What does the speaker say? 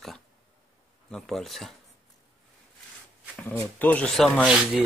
На пальце. Вот, то же самое здесь.